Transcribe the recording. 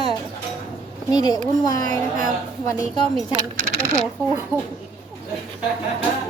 นี่เด็กวุ่นวายนะคะ วันนี้ก็มีฉันเป็นหัวฟู